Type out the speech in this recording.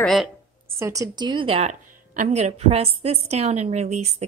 It. So to do that, I'm going to press this down and release the